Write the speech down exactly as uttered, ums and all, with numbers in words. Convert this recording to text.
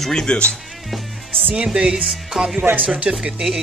Read this. C M B's copyright certificate A.